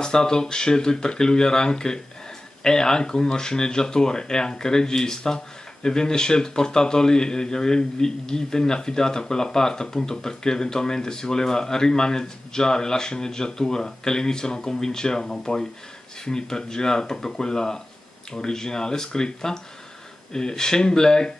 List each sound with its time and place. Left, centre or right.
0.0 s speech: centre